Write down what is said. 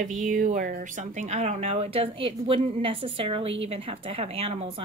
of you or something. I don't know. It wouldn't necessarily even have to have animals on.